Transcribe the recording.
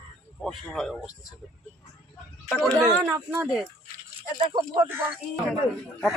অসহায় অবস্থা ছেলে। প্রধান আপনাদের। দেখো ভোট।